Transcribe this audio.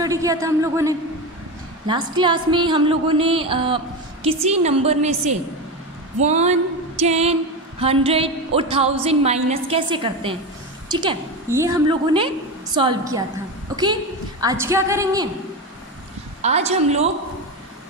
Study किया था हम लोगों ने। लास्ट क्लास में हम लोगों ने किसी नंबर में से 1, 10, 100 और 1000 माइनस कैसे करते हैं, ठीक है, ये हम लोगों ने सॉल्व किया था। ओके, आज क्या करेंगे? आज हम लोग